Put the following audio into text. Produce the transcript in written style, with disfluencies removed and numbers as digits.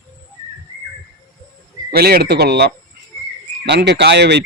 வெளியே எடுத்துக்கொள்ளலாம். நன்கு காய வைத்து.